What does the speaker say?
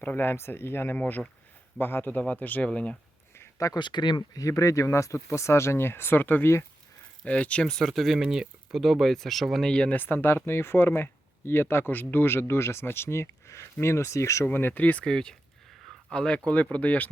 Справляємося, і я не можу багато давати живлення. Також, крім гібридів, у нас тут посаджені сортові. Чим сортові мені подобаються, що вони є нестандартної форми, є також дуже-дуже смачні. Мінус їх, що вони тріскають. Але коли продаєш